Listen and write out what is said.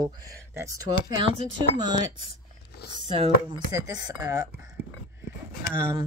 That's 12 pounds in 2 months. So I'm gonna set this up.